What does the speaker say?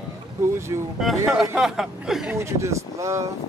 Who would you marry? Who would you just love?